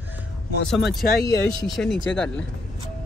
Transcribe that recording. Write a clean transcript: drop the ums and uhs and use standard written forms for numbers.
मौसम अच्छा ही है, शीशे नीचे कर लें।